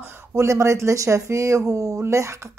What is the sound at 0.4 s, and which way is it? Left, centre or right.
Speech, right.